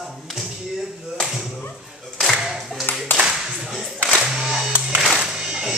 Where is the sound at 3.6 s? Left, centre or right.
Centre.